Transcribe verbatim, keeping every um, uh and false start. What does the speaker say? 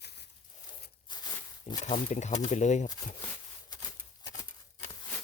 เป็นคำเป็นคำไปเลยครับ